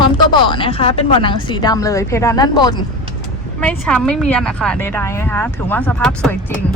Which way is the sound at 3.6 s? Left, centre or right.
Centre.